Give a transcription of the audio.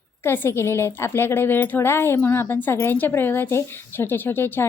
कसे केलेले आहेत. आपल्याकडे वेळ थोडा आहे म्हणून आपण सगळ्यांच्या प्रयोगाचे छोटे छोटे छान.